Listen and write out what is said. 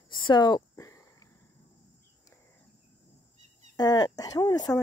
So, I don't want to sound